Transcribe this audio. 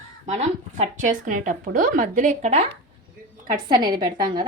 మనం కట్ చేసుకునేటప్పుడు మధ్యలో ఇక్కడ కట్స్ అనేది పెడతాం కదా.